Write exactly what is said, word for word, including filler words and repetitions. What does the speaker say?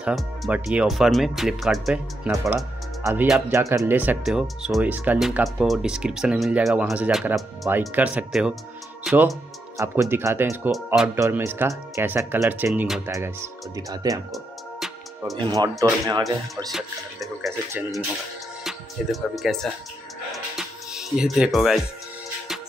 था, बट ये ऑफर में फ्लिपकार्ट पे इतना पड़ा। अभी आप जाकर ले सकते हो। सो इसका लिंक आपको डिस्क्रिप्शन में मिल जाएगा, वहाँ से जाकर आप बाई कर सकते हो। सो आपको दिखाते हैं इसको आउटडोर में इसका कैसा कलर चेंजिंग होता है गाइस, तो दिखाते हैं आपको। तो अभी हम आउटडोर में आ गए और इसका कलर देखो कैसे चेंजिंग होगा। ये देखो अभी कैसा, ये देखो गाइस।